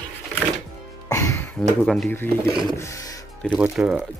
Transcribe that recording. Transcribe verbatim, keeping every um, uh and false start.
Menyibukkan diri gitu daripada.